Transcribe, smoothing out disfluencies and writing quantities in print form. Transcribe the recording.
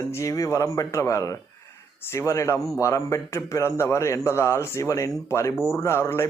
சஞ்சீவி வரம் பெற்றவர். சிவனிடம் வரம் பெற்று பிறந்தவர் என்பதால் சிவனின் பரிபூர்ண அருளை